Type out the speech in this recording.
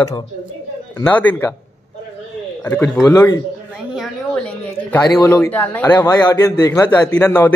था 9 दिन का। अरे कुछ बोलोगी? नहीं, हम नहीं बोलेंगे। क्या नहीं बोलोगी? अरे हमारी ऑडियंस देखना चाहती ना 9 दिन।